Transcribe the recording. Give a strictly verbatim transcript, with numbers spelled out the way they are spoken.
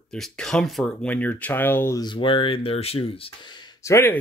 There's comfort when your child is wearing their shoes. So anyways,